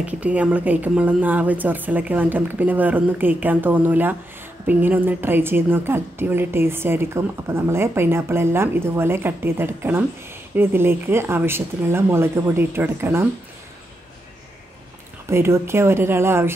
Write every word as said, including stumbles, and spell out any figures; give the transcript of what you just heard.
ആക്കിയിട്ട് നമ്മൾ കഴിക്കുമ്പോൾ നാവ് ചൊറച്ചിലൊക്കെ വന്നിട്ട് നമുക്ക് പിന്നെ വേറൊന്നും കഴിക്കാൻ തോന്നൂല. അപ്പോൾ ഇങ്ങനെ ഒന്ന് ട്രൈ ചെയ്ത് നോക്കാം, അടിപൊളി ടേസ്റ്റ് ആയിരിക്കും. അപ്പോൾ നമ്മൾ പൈനാപ്പിളെല്ലാം ഇതുപോലെ കട്ട് ചെയ്തെടുക്കണം. ഇനി ഇതിലേക്ക് ആവശ്യത്തിനുള്ള മുളക് പൊടി ഇട്ട് കൊടുക്കണം. അപ്പോൾ എരിവൊക്കെ ഓരോരാളെ ആവശ്യം.